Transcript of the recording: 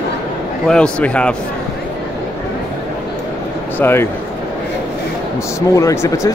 What else do we have? So, some smaller exhibitors.